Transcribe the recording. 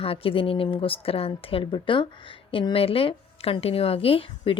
ಹಾಕಿದ್ದೀನಿ ನಿಮಗೋಸ್ಕರ ಅಂತ ಹೇಳಿಬಿಟ್ಟು. ಇನ್ಮೇಲೆ ಕಂಟಿನ್ಯೂ ಆಗಿ ವಿಡಿಯೋ.